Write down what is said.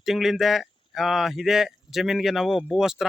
ತಿಂಗಳಿಂದ ಇದೇ ಜಮೀನಿಗೆ ನಾವು ಭೂವಸ್ತ್ರ.